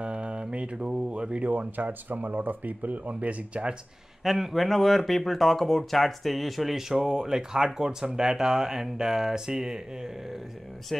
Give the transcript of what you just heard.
me to do a video on charts from a lot of people on basic charts. And whenever people talk about charts, they usually show like hard code some data and say